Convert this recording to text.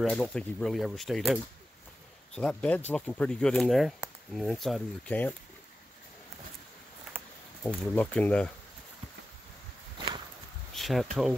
I don't think he really ever stayed out. So that bed's looking pretty good in there, in the inside of your camp. Overlooking the chateau.